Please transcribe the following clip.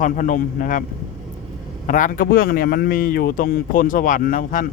รพนมนะครับ ร้านกระเบื้องเนี่ยมันมีอยู่ตรงโพนสวรรค์นะทุกท่าน